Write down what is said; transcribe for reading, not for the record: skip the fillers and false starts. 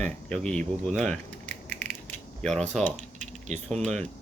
여기 이 부분을 열어서 이 손을.